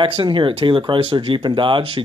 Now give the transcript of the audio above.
Jackson here at Taylor Chrysler Jeep and Dodge. She